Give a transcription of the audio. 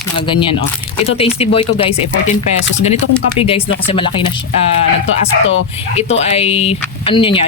Mga ganyan, oh. Ito Tasty Boy ko, guys, ay 14 pesos. Ganito kong kape, guys, no, kasi malaki na siya, nagtaas to. Ito ay, ano niya,